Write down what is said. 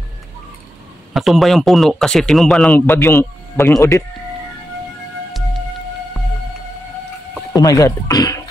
Natumba yung puno kasi tinumba ng bagyong Odette. Oh my God.